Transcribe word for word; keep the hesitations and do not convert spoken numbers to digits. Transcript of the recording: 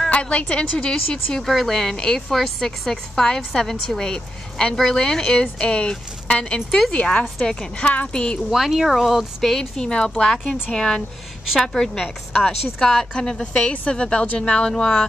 I'd like to introduce you to Berlin, A four six six five seven two eight. And Berlin is a an enthusiastic and happy one-year-old spayed female black and tan shepherd mix. Uh, she's got kind of the face of a Belgian Malinois.